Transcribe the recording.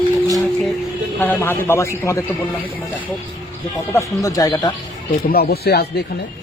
ওখানে হচ্ছে হর হর মহাদেব বাবা শিব, তোমাদের তো বললাম, তোমরা দেখো যে কতটা সুন্দর জায়গাটা। তো তোমরা অবশ্যই আসবে এখানে।